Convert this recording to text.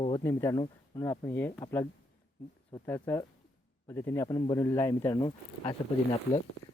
होत नाही मित्रांनो. म्हणून आपण हे आपला स्वतःच्या पद्धतीने आपण बनवलेलं आहे मित्रांनो. अशा पद्धतीने आपलं.